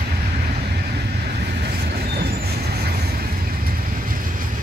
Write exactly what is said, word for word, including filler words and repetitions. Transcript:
(no speech)